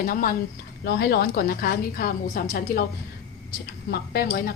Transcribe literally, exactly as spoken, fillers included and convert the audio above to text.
น้ำมันรอให้ร้อนก่อนนะคะ นี่ค่ะหมูสามชั้นที่เรา หมักแป้งไว้นะ